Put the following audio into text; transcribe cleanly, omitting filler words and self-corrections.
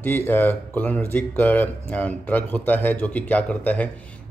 cholinergic drug होता है जो कि क्या करता है,